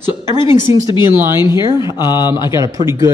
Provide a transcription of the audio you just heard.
So everything seems to be in line here. I got a pretty good